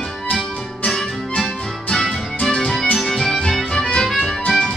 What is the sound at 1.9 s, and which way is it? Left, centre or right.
Music, centre.